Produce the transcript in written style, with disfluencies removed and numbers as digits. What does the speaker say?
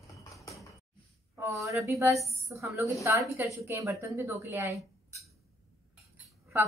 और अभी बस हम लोग इफ्तार भी कर चुके हैं, बर्तन भी धो के ले आए।